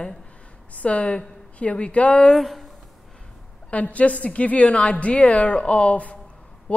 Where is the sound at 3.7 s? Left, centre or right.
Left.